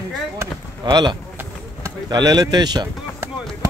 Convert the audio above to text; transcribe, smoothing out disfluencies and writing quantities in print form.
הלאה. תעלה ל-9.